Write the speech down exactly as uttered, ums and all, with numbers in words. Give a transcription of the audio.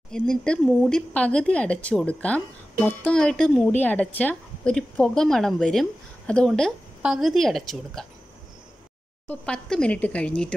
എന്നിട്ട് മൂടി പകുതി അടച്ചു കൊടുക്കാം. മൊത്തമായിട്ട് മൂടി അടച്ച ഒരു പുക മണം വരും, അതുകൊണ്ട് പകുതി അടച്ചു കൊടുക്കാം. ഇപ്പോൾ പത്ത് മിനിറ്റ് കഴിഞ്ഞിട്ടുണ്ട്.